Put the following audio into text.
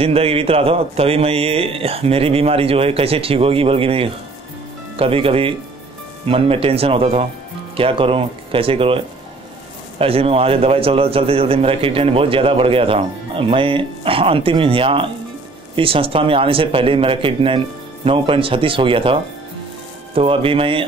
ज़िंदगी बीत रहा था। तभी मैं ये मेरी बीमारी जो है कैसे ठीक होगी, बल्कि मैं कभी कभी मन में टेंशन होता था, क्या करूं कैसे करूं। ऐसे में वहाँ से दवाई चलते चलते मेरा क्रिएटिनिन बहुत ज़्यादा बढ़ गया था। मैं अंतिम यहाँ इस संस्था में आने से पहले मेरा क्रिएटिनिन 9.36 हो गया था। तो अभी मैं।